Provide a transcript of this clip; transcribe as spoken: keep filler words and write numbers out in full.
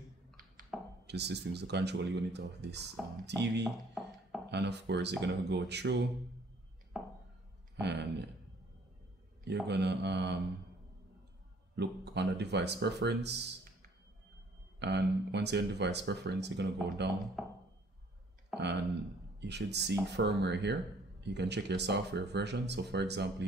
Which is system is the control unit of this um, T V, and of course you're gonna go through and you're gonna um, look on the device preference, and once you're in device preference, you're gonna go down and you should see firmware here. You can check your software version. So for example,